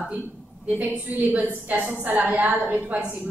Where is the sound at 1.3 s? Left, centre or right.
Right.